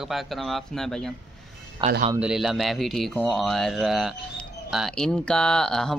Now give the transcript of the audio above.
पाक करम, आप सुनाएं भाईजान। अल्हम्दुलिल्लाह मैं भी ठीक हूँ। और इनका हम।